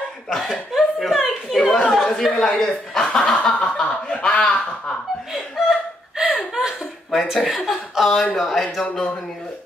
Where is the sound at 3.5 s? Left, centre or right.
Left.